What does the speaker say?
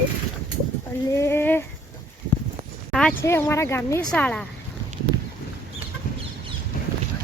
અને આ છે અમારા ગામની શાળા.